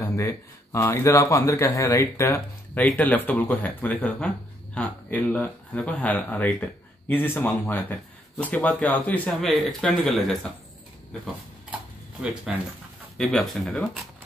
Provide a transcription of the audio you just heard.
इधर आपको अंदर क्या है, right right left बोल को है, तो देखो हाँ एल देखो है राइट, इजी से मालूम हो जाता है। उसके बाद क्या होता है, इसे हमें एक्सपेंड भी कर ले जैसा, देखो तो एक्सपेंड ये भी ऑप्शन है देखो।